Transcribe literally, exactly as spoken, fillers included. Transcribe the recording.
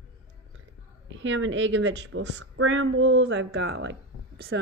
Ham and egg and vegetable scrambles. I've got like some.